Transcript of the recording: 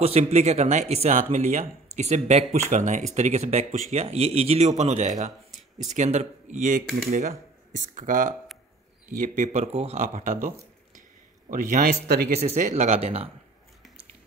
को सिंपली क्या करना है, इसे हाथ में लिया, इसे बैक पुश करना है। इस तरीके से बैक पुश किया, ये इजीली ओपन हो जाएगा। इसके अंदर ये एक निकलेगा, इसका ये पेपर को आप हटा दो और यहाँ इस तरीके से इसे लगा देना।